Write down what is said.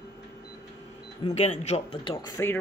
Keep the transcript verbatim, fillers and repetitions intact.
I'm going to drop the dock feeder.